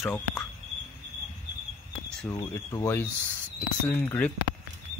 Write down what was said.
Stock. So it provides excellent grip.